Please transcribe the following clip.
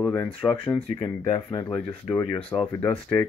The instructions, you can definitely just do it yourself. It does take